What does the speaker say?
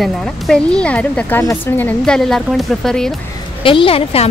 തന്നെയാണ്. അപ്പോൾ എല്ലാവരും തെക്കാരൻ റെസ്റ്റോറൻറ്റ് ഞാൻ എന്തായാലും എല്ലാവർക്കും വേണ്ടി പ്രിഫർ ചെയ്യുന്നു. എല്ലാവരും ഫാമിലി.